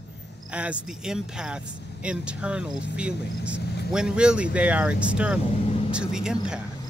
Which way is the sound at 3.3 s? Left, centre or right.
Left.